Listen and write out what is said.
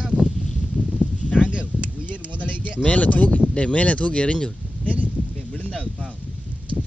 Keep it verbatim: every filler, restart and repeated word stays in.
நாங்க உயிர் முதலைக்கு மேலே தூக்கி, டேய் மேலே தூக்கி எறிஞ்சு விடு. சரி, விழுந்தா பாவம்.